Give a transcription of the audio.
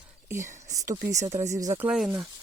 І 150 разів заклеєна.